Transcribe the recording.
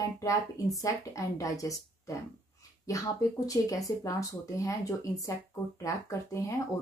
And trap insect and digest them. यहाँ पे कुछ एक ऐसे प्लांट्स होते हैं जो इंसेक्ट को ट्रैप करते हैं और